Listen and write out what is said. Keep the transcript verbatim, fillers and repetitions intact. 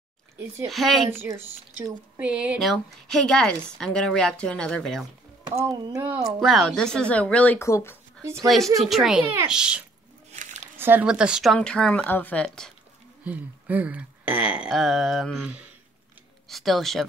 Is it Hey. Because you're stupid? No. Hey guys, I'm gonna react to another video. Oh no. Wow, this is a really cool place to train. Shh. Said with a strong term of it. Um, still shivering.